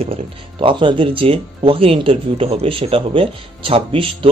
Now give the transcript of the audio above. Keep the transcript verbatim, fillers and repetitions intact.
পারেন। তো আপনাদের যে ওয়াকিং ইন্টারভিউটা হবে, সেটা হবে ছাব্বিশ।